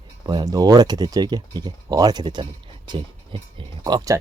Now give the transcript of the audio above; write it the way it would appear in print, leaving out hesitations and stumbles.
뭐야, 노랗게 됐죠, 이게? 이게 노랗게 됐잖아요. 꼭 짜.